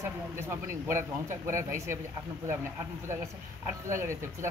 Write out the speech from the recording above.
त्यसमा पनि गोडा धुवाउँछ। गोडा धुवाइसकेपछि आफ्नो पूजा भने आफ्नो पूजा गर्छ। आफ्नो पूजा गरेपछि पूजा।